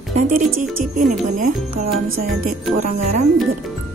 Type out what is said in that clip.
Nanti dicicipin ya bun ya, kalau misalnya nanti kurang garam.